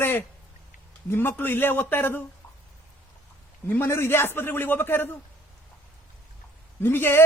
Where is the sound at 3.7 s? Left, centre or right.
Left.